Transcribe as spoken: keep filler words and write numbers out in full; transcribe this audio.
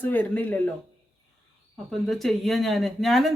വരുന്നില്ലല്ലോ. അപ്പോൾ എന്താ ചെയ്യുക? ഞാൻ ഞാൻ.